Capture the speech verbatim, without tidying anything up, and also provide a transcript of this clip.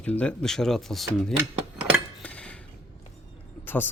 Şekilde dışarı atılsın diye. Tas.